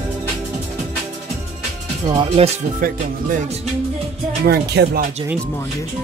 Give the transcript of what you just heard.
Right, less of an effect on the legs. I'm wearing Kevlar jeans, mind you.